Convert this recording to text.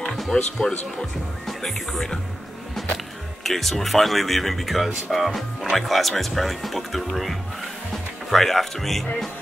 Moral support is important. Thank you, Karina. Okay, so we're finally leaving because one of my classmates apparently booked the room right after me.